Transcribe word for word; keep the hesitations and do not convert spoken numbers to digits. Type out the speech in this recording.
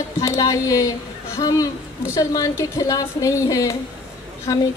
फैलाइए, हम मुसलमान के खिलाफ नहीं हैं, हमें।